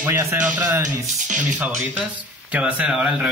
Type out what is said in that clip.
Voy a hacer otra de mis favoritas, que va a ser ahora al revés.